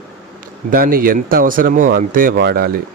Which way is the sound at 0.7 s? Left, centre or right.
Right.